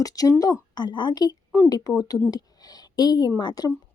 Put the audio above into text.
కూర్చుందో అలాగే ఉండిపోతుంది. ఏ మాత్రం.